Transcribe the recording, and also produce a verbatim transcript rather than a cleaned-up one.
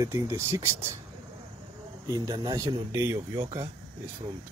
The sixth International Day of Yoga is from.